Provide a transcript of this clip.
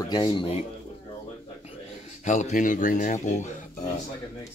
Game meat, jalapeno green apple.